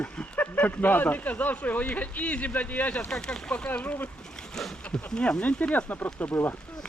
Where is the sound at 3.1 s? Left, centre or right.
Centre.